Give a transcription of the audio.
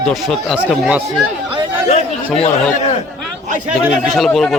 দর্শক, আজকে মাছ সমারোহ দেখবেন, বিশাল বড় বড়।